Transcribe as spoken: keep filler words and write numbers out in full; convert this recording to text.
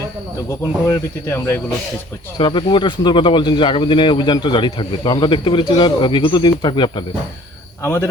তো গোপন খবরের ভিত্তিতে আমরা এগুলো সিজ করছি। স্যার, আপনি খুব একটা সুন্দর কথা বলছেন যে আগামী দিনে অভিযানটা জারি থাকবে। তো আমরা দেখতে পেরেছি স্যার, বিগত দিন থাকবে আপনাদের। আমাদের।